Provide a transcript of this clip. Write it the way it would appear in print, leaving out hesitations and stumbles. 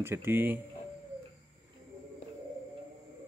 Jadi.